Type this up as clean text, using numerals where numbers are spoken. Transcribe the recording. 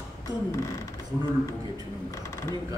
어떤 본을 보게 되는가 보니까.